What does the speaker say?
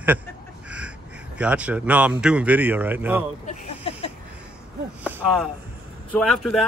Gotcha. No, I'm doing video right now. Oh, okay. So after that,